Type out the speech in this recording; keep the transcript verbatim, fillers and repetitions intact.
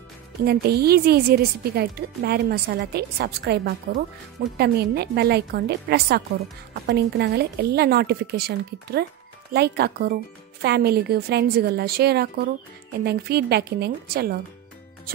ಇಂಗಂತೆ easy easy ರೆಸಿಪಿಗಾಯ್ತು Beary ಮಸಾಲತೆ subscribe ಹಾಕೋರು, ಮುಟ್ಟ ಮೀನ್ನೆ bell ಐಕಾನ್ಡೆ press ಹಾಕೋರು. ಅಪ್ಪ ನಿಂಗೆ ನಂಗಲೆ ಎಲ್ಲ ನೋಟಿಫಿಕೇಷನ್ ಕಿಟ್ರೆ ಲೈಕ್ ಹಾಕೋರು, ಫ್ಯಾಮಿಲಿಗೆ ಫ್ರೆಂಡ್ಸ್ಗೆಲ್ಲ ಶೇರ್ ಹಾಕೋರು, ಎಂದಂಗೆ ಫೀಡ್ಬ್ಯಾಕ್ ಇನ್ನಂಗೆ ಚೆಲ್ಲೋರು.